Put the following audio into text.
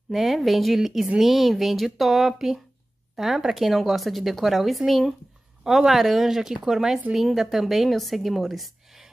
Né? Vende slim, vende top, tá? Pra quem não gosta de decorar o slim. Ó o laranja, que cor mais linda também, meus seguidores.